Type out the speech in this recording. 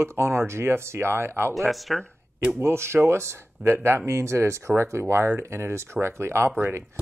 Look on our GFCI outlet tester. It will show us that that means it is correctly wired and it is correctly operating.